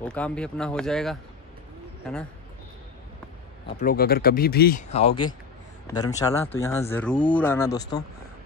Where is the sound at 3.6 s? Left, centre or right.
Left; by 7.8 s centre.